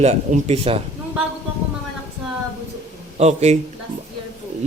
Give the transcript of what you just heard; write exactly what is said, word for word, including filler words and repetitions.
Umpisa. Nung bago po ako manganak sa bunso ko, Okay. last year po.